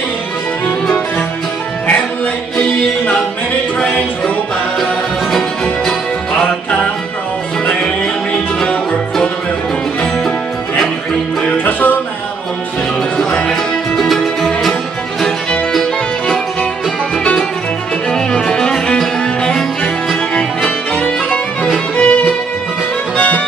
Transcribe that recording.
Used to. And lately not many trains roll by. Hard times across the land means no work for the railroad man. And the Greenville trestle now won't seem to last.